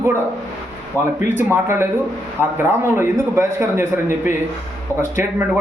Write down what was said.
కూడా వాళ్ళని పిలిచి మాట్లాడలేదు. ఆ గ్రామంలో ఎందుకు బహిష్కరణ చేశారని చెప్పి ఒక స్టేట్మెంట్ కూడా.